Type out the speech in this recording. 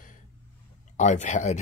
I've had